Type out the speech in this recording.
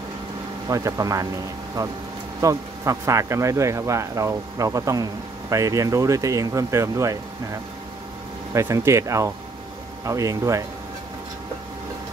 ก็จะประมาณนี้ก็ ต้องฝากกันไว้ด้วยครับว่าเราก็ต้องไปเรียนรู้ด้วยตัวเองเพิ่มเติมด้วยนะครับ ไปสังเกตเอาเองด้วย